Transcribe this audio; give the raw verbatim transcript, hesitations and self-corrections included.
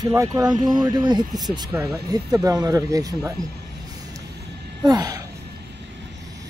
If you like what I'm doing, we're doing, hit the subscribe button, hit the bell notification button.